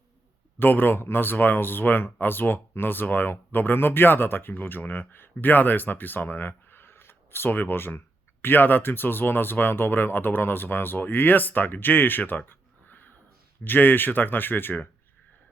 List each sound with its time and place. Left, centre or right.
0.6 s speech: left
12.5 s a sound: left
13.7 s speech: left